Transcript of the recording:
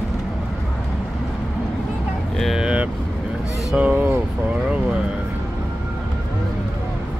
Yep, it's so far away.